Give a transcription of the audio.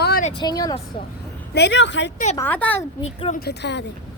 저 아래 쟁여놨어. 내려갈 때마다 미끄럼틀 타야 돼.